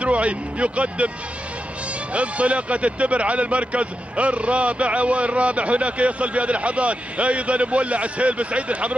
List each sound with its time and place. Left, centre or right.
0.0 s speech: right
2.1 s speech: right